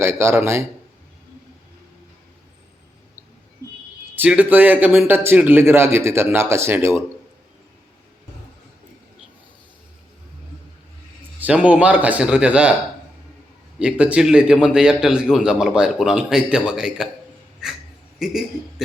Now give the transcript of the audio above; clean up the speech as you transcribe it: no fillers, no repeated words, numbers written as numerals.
काय कारण आहे? चिड तर एका मिनिटात चिडले की राग येते त्या नाका शेंड्यावर. शंभू मार खाशील रे त्याचा. एक तर चिडले ते म्हणते एकट्यालाच घेऊन जा मला बाहेर, कोणाला नाही त्या बघाय का.